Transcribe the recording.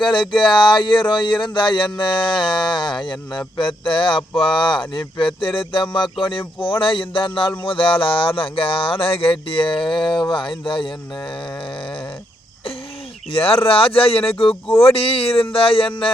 எங்களுக்கு 1000 இருந்தா என்ன? என்ன பெத்த அப்பா, நீ பெத்தெடுத்த மக்கோ, நீ போன இந்த நாள் முதலா நாங்க ஆனை கட்டிய வாய்ந்தா என்ன? யார் ராஜா எனக்கு கோடி இருந்தா என்ன?